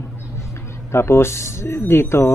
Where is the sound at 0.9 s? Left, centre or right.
Left.